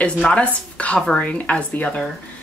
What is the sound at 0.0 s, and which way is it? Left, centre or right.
Speech, centre.